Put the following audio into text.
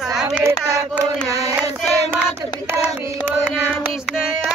बेटा कोन्या, ऐसे मात पिता भी कोन्या। जिसने।